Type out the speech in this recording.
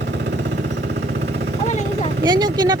Ama nang isa. Yan yung kinak.